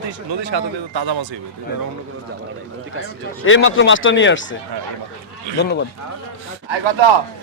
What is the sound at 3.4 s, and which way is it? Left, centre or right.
Speech, left.